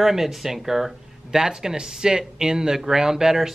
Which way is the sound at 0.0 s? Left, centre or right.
Centre.